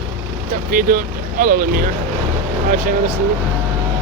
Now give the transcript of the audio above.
Takviye 4 alalım ya. Ağaçların arasında.